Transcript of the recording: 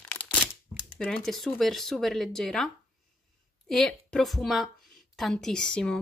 Veramente super super leggera e profuma tantissimo.